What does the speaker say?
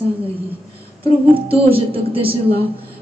Їй про гуртожиток, де жила.